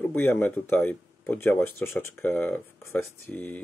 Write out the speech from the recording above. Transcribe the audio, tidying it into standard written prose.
Próbujemy tutaj podziałać troszeczkę w kwestii